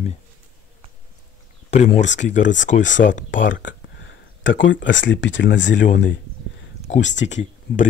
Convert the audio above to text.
Приморский городской сад-парк. Такой ослепительно зеленый. Кустики.